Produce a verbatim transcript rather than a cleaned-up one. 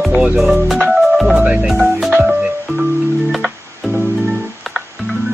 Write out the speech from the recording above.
向上を図りたいという感じで。